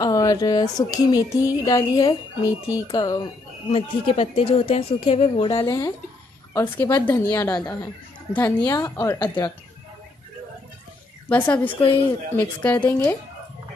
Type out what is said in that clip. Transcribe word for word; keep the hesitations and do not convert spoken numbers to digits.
और सूखी मेथी डाली है, मेथी का मेथी के पत्ते जो होते हैं सूखे हुए वो डाले हैं। और उसके बाद धनिया डाला है, धनिया और अदरक। बस अब इसको ये मिक्स कर देंगे।